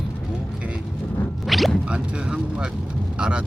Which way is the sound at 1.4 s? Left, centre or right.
Centre.